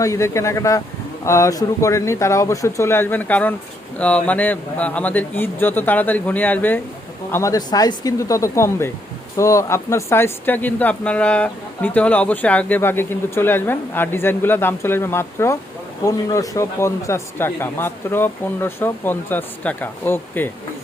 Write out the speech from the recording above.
ঈদের কেনাকাটা শুরু করেননি তারা অবশ্যই চলে আসবেন, কারণ মানে আমাদের ঈদ যত তাড়াতাড়ি ঘনিয়ে আসবে আমাদের সাইজ কিন্তু তত কমবে। তো আপনার সাইজটা কিন্তু আপনারা নিতে হলে অবশ্যই আগে ভাগে কিন্তু চলে আসবেন। আর ডিজাইনগুলোর দাম চলে আসবে মাত্র 1550 টাকা, মাত্র 1550 টাকা। ওকে।